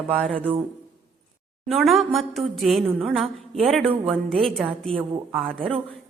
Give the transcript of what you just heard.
ಬಾರದು. ನೊಣ ಮತ್ತು ಜೇನುನೊಣ ಎರಡು ಒಂದೇ ಜಾತಿಯವು ಆದರೂ.